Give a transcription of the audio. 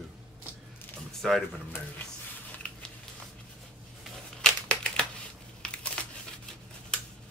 I'm excited, but I'm nervous.